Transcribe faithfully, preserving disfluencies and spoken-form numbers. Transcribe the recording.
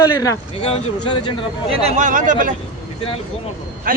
ಈಗ ಒಂಚೂರು ಹುಷಾರಿಜ್ಜಂಡ್ರಪ್ಪ. ಫೋನ್.